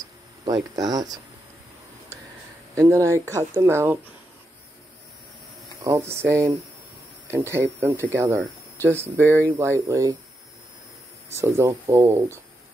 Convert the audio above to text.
like that. And then I cut them out all the same and tape them together, just very lightly so they'll fold.